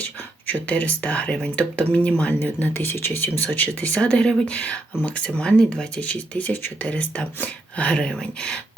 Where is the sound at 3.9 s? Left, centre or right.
Left.